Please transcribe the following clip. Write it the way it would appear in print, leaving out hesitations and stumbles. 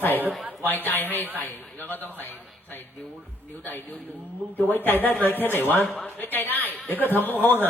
ใส่ก็ ไว้ใจให้ใส่แล้วก็ต้องใส่นิ้วใดนิ้วหนึ่ง มึงจะไว้ใจได้นานแค่ไหนวะ ไว้ใจได้ เดี๋ยวก็ทำเขาหา